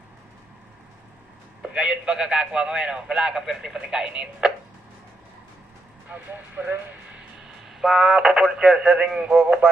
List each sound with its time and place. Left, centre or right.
1.6 s speech: centre
6.1 s speech: right
7.3 s a man's voice: centre